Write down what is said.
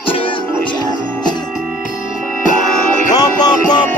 Pam, pam, pam.